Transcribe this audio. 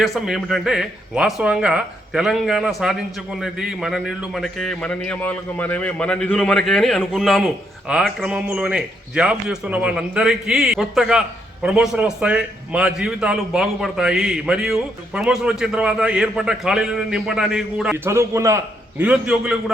ఉద్దేశం ఏమిటంటే, వాస్తవంగా తెలంగాణ సాధించుకున్నది మన నీళ్లు మనకే, మన నియమాలకు మనమే, మన నిధులు మనకే అని అనుకున్నాము. ఆ క్రమంలోనే జాబ్ చేస్తున్న వాళ్ళందరికీ కొత్తగా ప్రమోషన్ వస్తాయి, మా జీవితాలు బాగుపడతాయి. మరియు ప్రమోషన్ వచ్చిన తర్వాత ఏర్పడ్డ ఖాళీలను నింపడానికి కూడా చదువుకున్న నిరుద్యోగులు కూడా.